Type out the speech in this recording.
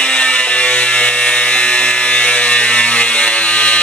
(no speech)